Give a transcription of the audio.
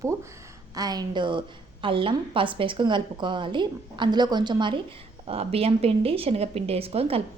And అల్లం, పసుపు వేసుకొని కలుపుకోవాలి. అందులో కొంచెం మరి బియ్యం పిండి, శనగపిండి వేసుకొని.